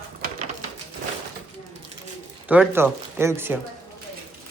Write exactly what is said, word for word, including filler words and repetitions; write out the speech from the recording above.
તોડ તો કેવું છે?